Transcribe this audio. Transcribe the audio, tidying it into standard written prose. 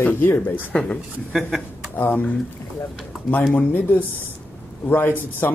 Here, basically. Maimonides writes at some